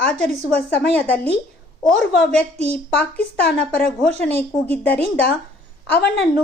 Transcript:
ಆಚರಿಸುವ ಸಮಯದಲ್ಲಿ ಓರ್ವ ವ್ಯಕ್ತಿ ಪಾಕಿಸ್ತಾನ ಪರ ಘೋಷಣೆ ಕೂಗಿದ್ದರಿಂದ ಅವನನ್ನು.